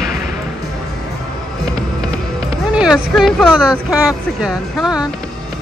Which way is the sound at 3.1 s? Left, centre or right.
Centre.